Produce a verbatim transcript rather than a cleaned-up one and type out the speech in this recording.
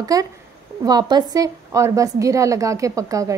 कर वापस से और बस गिरा लगा के पक्का कर।